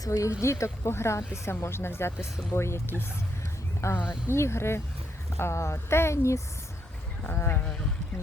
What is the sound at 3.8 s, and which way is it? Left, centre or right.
Speech, left.